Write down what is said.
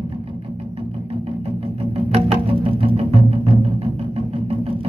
(no speech)